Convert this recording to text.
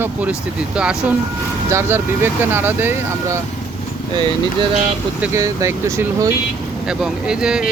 পরিস্থিতি। তো আসুন, যার যার বিবেককে নাড়া দেয়, আমরা নিজেরা প্রত্যেকে দায়িত্বশীল হই। এবং এই যে।